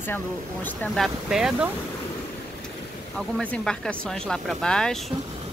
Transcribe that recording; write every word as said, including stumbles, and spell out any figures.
Fazendo um stand-up paddle, algumas embarcações lá para baixo.